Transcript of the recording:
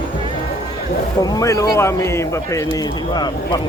ผมไม่รู้ว่ามีประเพณีที่ว่าบั้ง